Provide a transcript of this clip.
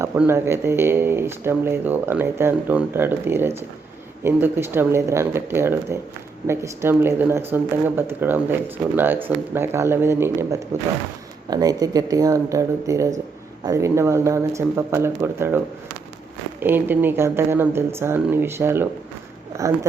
అప్పుడు నాకైతే ఇష్టం లేదు అని అయితే అంటూ ఉంటాడు ధీరజ్. ఎందుకు ఇష్టం లేదురా అని గట్టిగా అడిగితే, నాకు ఇష్టం లేదు, నాకు సొంతంగా బతకడం తెలుసు, నా కాళ్ళ మీద నేనే బతుకుతా అని అయితే గట్టిగా అంటాడు ధీరజ్. అది విన్న వాళ్ళ నాన్న చెంప పలగొడతాడు. ఏంటి నీకు అంతగానం తెలుసా అన్ని విషయాలు అంత?